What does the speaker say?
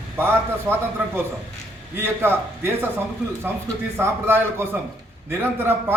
భారత స్వాతంత్రం కోసం, ఈ యొక్క దేశ సంస్కృతి సాంప్రదాయాల కోసం నిరంతరం.